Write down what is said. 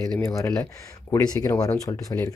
எதுவுமே வரலை. கூடிய சீக்கிரம் வரும்னு சொல்லிட்டு சொல்லியிருக்காங்க.